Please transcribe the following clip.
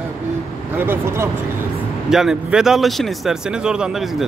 Beraber fotoğraf mı çekeceğiz? Yani vedalaşın isterseniz, oradan da biz gidelim.